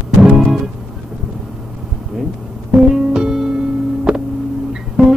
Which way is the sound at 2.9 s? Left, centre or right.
Centre.